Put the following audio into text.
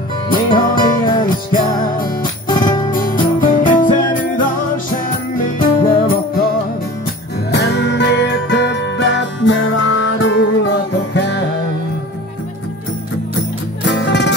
Néha ilyen is kell, csak egy egyszerű dal semmit nem akar, ennél többet nem árulhatok el.